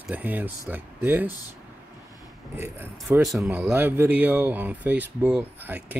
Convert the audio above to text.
The hands like this. First in my live video on Facebook, I